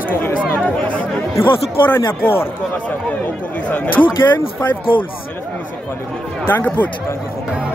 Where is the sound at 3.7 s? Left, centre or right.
Left.